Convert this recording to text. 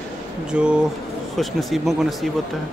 जो खुश नसीबों को नसीब होता है।